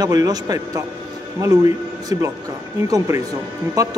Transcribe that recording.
Napoli lo aspetta, ma lui si blocca, incompreso. Impatto.